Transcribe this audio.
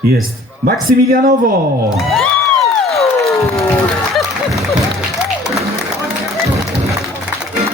Jest Maksymilianowo!